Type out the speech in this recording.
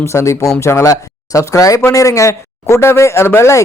சந்திப்போம். சேனலை சப்ஸ்கிரைப் பண்ணிருங்க, கூடவே அது பெல்.